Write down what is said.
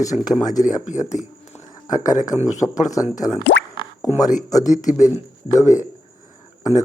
સંખ્યામાં હાજરી આપી હતી. આ કાર્યક્રમનું સફળ સંચાલન કુમારી અદિતિબેન દવે અને